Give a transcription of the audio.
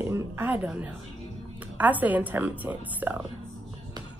I don't know. I say intermittent, so.